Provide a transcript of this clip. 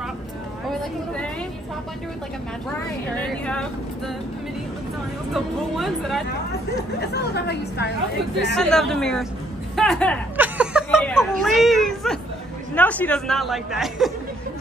Or like a little bikini top under with like a matching skirt. And then you have the mini McDonald's, the blue ones that I. It's all about how you style it. I love the mirrors. Yeah. Please. No, she does not like that.